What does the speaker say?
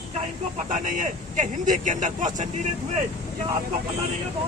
क्या इनको पता नहीं है कि हिंदी के अंदर क्वेश्चन डिलीट हुए? क्या आपको पता नहीं है?